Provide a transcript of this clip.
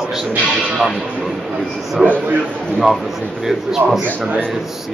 Crescimento económico, a localização de novas empresas possa também associar.